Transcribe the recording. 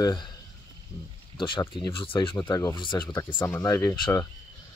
Do siatki nie wrzucaliśmy tego, wrzucaliśmy takie same największe.